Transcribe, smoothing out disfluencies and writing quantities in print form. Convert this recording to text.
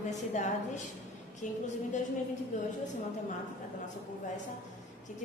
Universidades, que inclusive em 2022 vai ser uma temática da nossa conversa, que